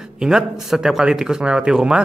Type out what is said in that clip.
Ingat, setiap kali tikus melewati rumah,